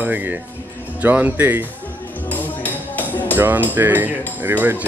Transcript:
Aki. John T. John T. Riba.